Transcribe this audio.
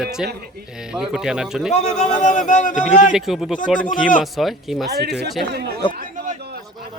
যাচ্ছে নিকটে আনার জন্য। তো ভিডিওটি দেখে উপভোগ করেন কি মাছ হয়, কি মাছ হিট হয়েছে।